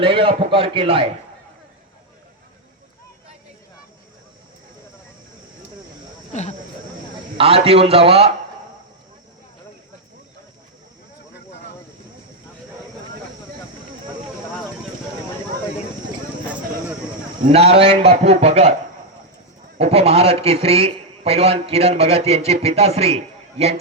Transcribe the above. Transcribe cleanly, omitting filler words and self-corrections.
लय वेळा पुकार केलाय. आत येऊन जावा. नारायण बापू भगत, उपमहाराज केसरी पैलवान किरण भगत यांचे पिताश्री.